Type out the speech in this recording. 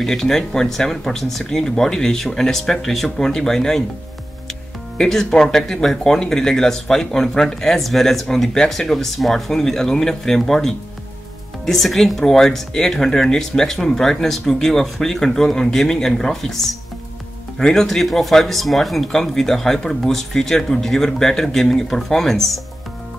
With 89.7% screen to body ratio and aspect ratio 20:9. It is protected by Corning Gorilla Glass 5 on front as well as on the back side of the smartphone with aluminum frame body. The screen provides 800 nits maximum brightness to give a fully control on gaming and graphics. Reno 3 Pro 5G smartphone comes with a Hyper Boost feature to deliver better gaming performance.